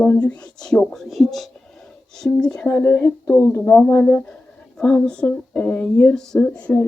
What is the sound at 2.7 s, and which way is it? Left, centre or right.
Speech, left.